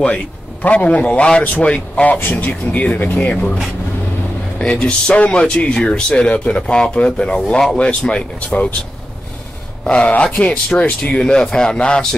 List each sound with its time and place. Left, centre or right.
0.0 s a man's voice: left
1.4 s speech: left
1.7 s a man's voice: left
2.1 s speech: left
4.6 s a man's voice: centre
9.8 s a man's voice: left